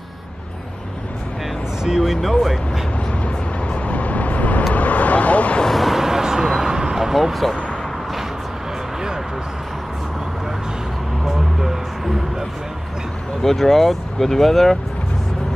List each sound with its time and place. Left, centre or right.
1.9 s speech: centre
3.3 s vehicle: left
5.7 s a sound: centre
11.2 s vehicle: centre
13.4 s speech: centre